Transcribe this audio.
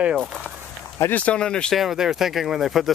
I just don't understand what they were thinking when they put this.